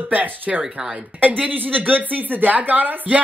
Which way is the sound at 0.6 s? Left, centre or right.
Centre.